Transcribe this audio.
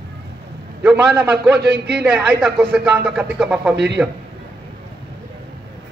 Ndio maana magonjwa ingine haitakosekanga katika mafamilia.